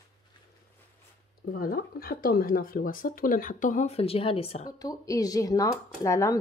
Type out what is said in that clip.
Voilà، نحطوهم هنا في الوسط ولا نحطوهم في الجهة اليسرى. Couteau يجي هنا la lame.